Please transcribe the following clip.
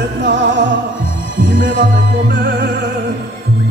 Y me da de comer.